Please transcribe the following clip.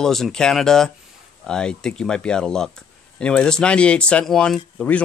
In Canada, I think you might be out of luck. Anyway, this 98 cent one, the reason